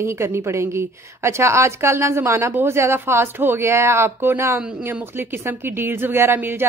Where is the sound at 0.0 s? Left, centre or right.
Right.